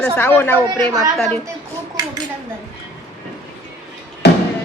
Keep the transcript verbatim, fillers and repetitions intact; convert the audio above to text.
સરસ, આવો ને આવો પ્રેમ આપતા રહ્યો. ખૂબ ખૂબ અભિનંદન.